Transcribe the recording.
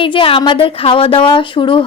এই যে আমাদের খাওয়া দাওয়া শুরু।